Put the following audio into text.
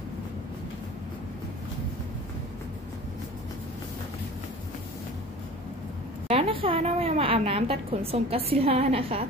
แล้วนะคะน้องแมวมาอาบน้ำตัดขนทรงก็อดซิลล่านะคะ